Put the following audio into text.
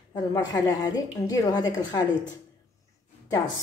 المرحلة هذه نديروا هذاك الخليط تاع.